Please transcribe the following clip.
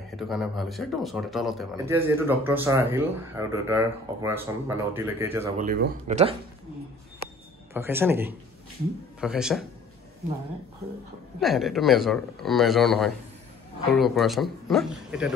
সেইটো কাৰণে ভাল হৈছে, একদম ওচৰতে তলতে মানে। এতিয়া যিহেতু ডক্টৰ ছাৰ আহিল আৰু দেউতাৰ অপাৰেশ্যন মানে অতিলৈকে এতিয়া যাব লাগিব। দেউতা ভয় খাইছা নেকি? ভয় খাইছা? নাই, এইটো মেজৰ নহয়, সৰু অপাৰেশ্যন ন। এতিয়া।